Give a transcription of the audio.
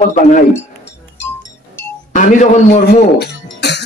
বানাই, আমি যখন মরমু।